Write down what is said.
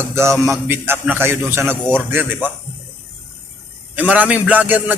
Mag-meet up na kayo doon sa nag-order, di ba? Eh maraming vlogger na.